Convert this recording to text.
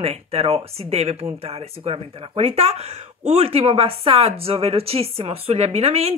Ettaro si deve puntare sicuramente alla qualità. Ultimo passaggio velocissimo sugli abbinamenti.